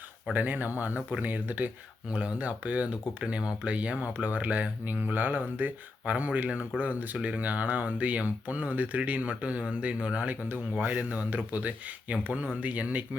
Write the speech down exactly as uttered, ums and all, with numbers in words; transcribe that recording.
உடனே நம்ம அன்னபூர்ணி இருந்துட்டு, உங்களை வந்து அப்போவே வந்து கூப்பிட்டேனே மாப்பிள்ளை, ஏன் மாப்பிள்ளை வரல? நீங்கள் உங்களால் வந்து வர முடியலன்னு கூட வந்து சொல்லிடுங்க. ஆனால் வந்து என் பொண்ணு வந்து திருடின்னு மட்டும் வந்து இன்னொரு நாளைக்கு வந்து உங்கள் வாயிலேருந்து வந்துட போகுது. என் பொண்ணு வந்து என்றைக்குமே.